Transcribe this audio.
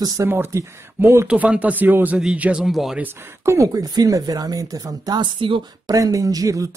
Queste morti molto fantasiose di Jason Voorhees. Comunque il film è veramente fantastico, prende in giro tutte